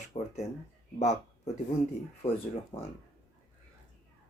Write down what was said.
করতেন বাক প্রতিবন্ধী ফয়জুর রহমান।